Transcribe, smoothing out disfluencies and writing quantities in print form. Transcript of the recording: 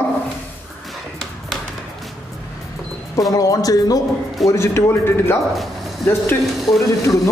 ഇപ്പോൾ നമ്മൾ ഓൺ ചെയ്യുന്നു. ഒരു ചുറ്റ് പോലും ഇട്ടിട്ടില്ല, ജസ്റ്റ് ഒരു ചുറ്റിടുന്നു.